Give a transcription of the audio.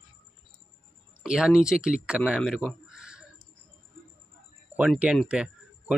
यहाँ नीचे क्लिक करना है मेरे को कंटेंट पे।